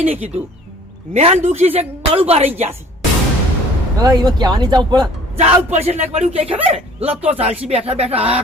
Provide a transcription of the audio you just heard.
નહીં કીધું. મેન દુખી છે, બળું રહી ગયા છે. હવે એમાં કહેવાની જવું પડે. જાવ પડશે એટલે પડ્યું કે ખબર લતો ચાલશી બેઠા બેઠા. હા.